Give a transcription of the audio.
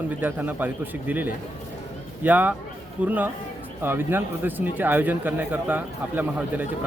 विद्यार्थ्यांना पारितोषिक दिलेले आहे. या पूर्ण विज्ञान प्रदर्शनीचे आयोजन करण्याकरता आपल्या महाविद्यालयाचे.